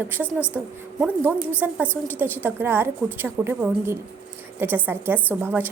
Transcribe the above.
लक्षच नसतं, म्हणून 2 दिवसांपासूनची त्याची तक्रार कुठच्या कुठे पळून गेली. त्याच्यासारख्याच स्वभावाच्या.